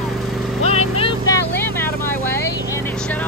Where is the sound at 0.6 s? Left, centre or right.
Centre.